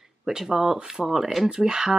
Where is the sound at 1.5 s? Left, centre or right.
Centre.